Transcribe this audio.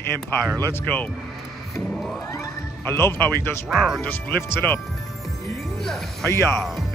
Empire. Let's go. I love how he does rawr and just lifts it up. Hiya.